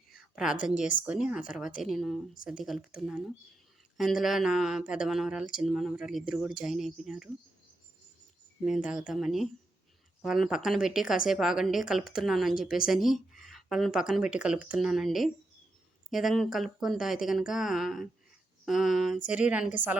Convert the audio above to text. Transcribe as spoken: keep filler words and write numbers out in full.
ప్రార్థన చేసుకొని ఆ తర్వాతే నేను సద్ది కలుపుతున్నాను. అందులో నా పెద్ద మనవరాలు, చిన్న మనవరాలు ఇద్దరు కూడా జాయిన్ అయిపోయినారు. మేము తాగుతామని వాళ్ళని పక్కన పెట్టి కాసేపు ఆగండి కలుపుతున్నాను అని చెప్పేసి అని వాళ్ళని పక్కన పెట్టి కలుపుతున్నానండి. ఈ విధంగా కలుపుకొని తాగితే కనుక శరీరానికి సల.